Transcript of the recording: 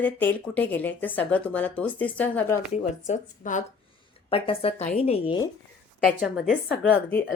तेल कुठे गेले ते सगळं तुम्हाला तोच दिसतोय, सगळं अगदी वरचंच भाग, पण तसं काही नाही आहे. त्याच्यामध्ये सगळं अगदी.